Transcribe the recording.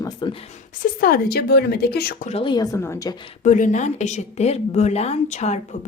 Siz sadece bölmedeki şu kuralı yazın önce. Bölünen eşittir bölen çarpı.